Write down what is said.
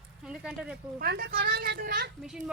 ఎందుకంటే రేపు మిషన్.